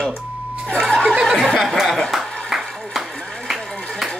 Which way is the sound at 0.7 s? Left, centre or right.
Centre.